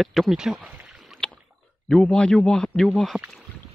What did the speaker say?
จมอีกแล้ว อยู่บ่ อยู่บ่ครับ อยู่บ่ครับ